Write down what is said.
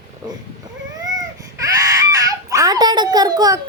ಆಟ ಆಡಕ್ ಕರ್ಕೊ.